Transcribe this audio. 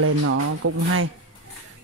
Lên nó cũng hay.